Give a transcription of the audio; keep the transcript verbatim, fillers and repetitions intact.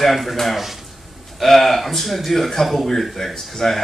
Down for now. Uh, I'm just gonna do a couple weird things, 'cause I have.